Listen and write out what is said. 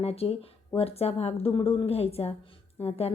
पानाचे वरचा भाग दुमडून घ्यायचा.